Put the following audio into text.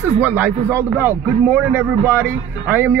This is what life is all about. Good morning, everybody. I am